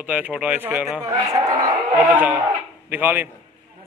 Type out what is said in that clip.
होता है छोटा इसके ना, बहुत अच्छा दिखा लें।